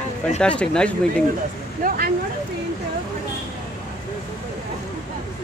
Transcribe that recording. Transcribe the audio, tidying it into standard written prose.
Fantastic, nice meeting you. No, I'm not a painter, but.